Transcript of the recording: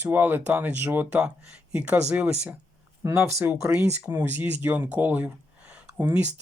Танцювали танець живота і казилися на всеукраїнському з'їзді онкологів у місті.